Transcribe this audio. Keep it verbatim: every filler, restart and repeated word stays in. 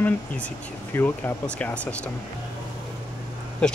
EZ Fuel capless gas system. This